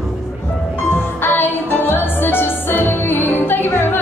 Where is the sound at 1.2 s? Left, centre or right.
Left.